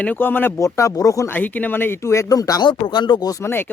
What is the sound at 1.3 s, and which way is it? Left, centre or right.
Speech, left.